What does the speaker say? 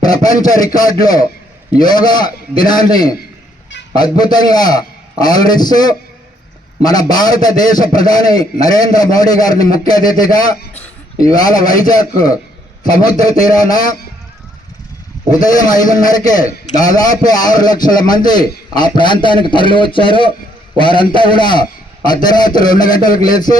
ప్రపంచ రికార్డులో యోగా దినాన్ని అద్భుతంగా ఆలరిస్తూ మన భారతదేశ ప్రధాని నరేంద్ర మోడీ గారిని ముఖ్య అతిథిగా ఇవాళ వైజాగ్ సముద్ర తీరాన ఉదయం 5:30కే దాదాపు 6 లక్షల మంది ఆ ప్రాంతానికి తరలి వచ్చారు. వారంతా కూడా అర్ధరాత్రి 2 గంటలకు లేచి.